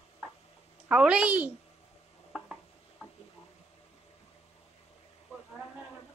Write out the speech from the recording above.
हौळी.